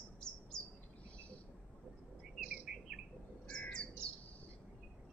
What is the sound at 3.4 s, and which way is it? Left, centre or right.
Bird, centre.